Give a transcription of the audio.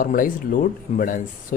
Normalized load impedance. So